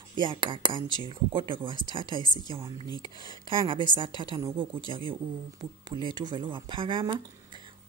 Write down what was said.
Uyaqaqanjelwa. Kodwa ke wasithatha isitya wamnika. Khange ngabe sathatha noko kutya ke uBullet, uvele waphakama.